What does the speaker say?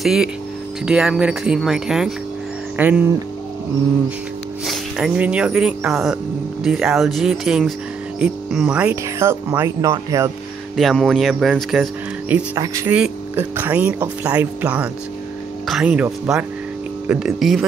See, today I'm gonna clean my tank, and when you're getting these algae things, it might help, might not help the ammonia burns, because it's actually a kind of live plants, kind of, but even.